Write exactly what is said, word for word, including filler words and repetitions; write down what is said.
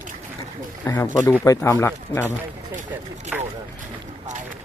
นะครับ ก็ดูไปตามหลักนะครับ